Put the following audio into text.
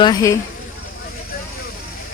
आहे.